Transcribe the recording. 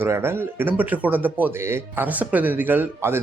கலந்துரையாடல் இடம்பெற்றுக் கொண்டிருந்த போதே அரசு பிரதிநிதிகள் அதை.